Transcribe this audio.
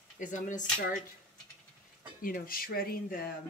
Is I'm going to start, you know, shredding the